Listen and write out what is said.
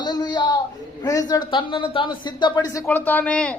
Hallelujah. Praise the Lord. ತನ್ನನ್ನು ತಾನು ಸಿದ್ಧಪಡಿಸಿಕೊಳ್ತಾನೆ.